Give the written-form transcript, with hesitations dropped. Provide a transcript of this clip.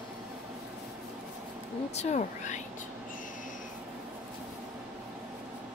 It's all right.